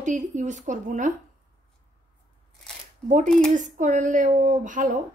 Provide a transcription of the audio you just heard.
বটি ইউজ করব না, বটি ইউজ করলেও ভালো।